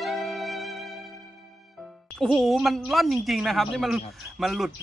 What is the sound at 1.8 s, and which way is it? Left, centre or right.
Speech, centre.